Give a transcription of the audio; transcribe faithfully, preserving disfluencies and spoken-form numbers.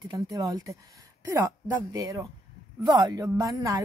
Tante volte, però davvero voglio bannare.